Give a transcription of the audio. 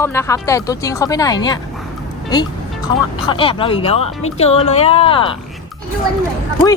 นะครับ แต่ตัวจริงเขาไปไหนเนี่ย เอ้ยเขาแอบเราอีกแล้วอะไม่เจอเลยอะ ดูเหมือน อุ้ย